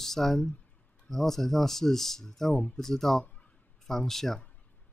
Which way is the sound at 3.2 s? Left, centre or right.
Left.